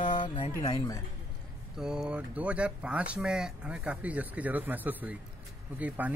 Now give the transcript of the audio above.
99 में, तो 2005 में हमें काफ़ी उसकी ज़रूरत महसूस हुई, क्योंकि पानी।